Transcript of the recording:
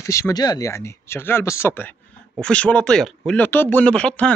فيش مجال يعني، شغال بالسطح وفيش ولا طير ولا طب، وانه بحط هان.